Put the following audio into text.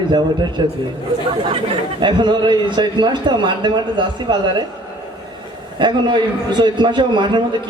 যাবো ওটার সাথে। এখন ওর ওই চৈত মাস তো মাঠে মাঠে যাচ্ছি বাজারে। এখন ওই চৈত মাসে মাঠের মধ্যে কি।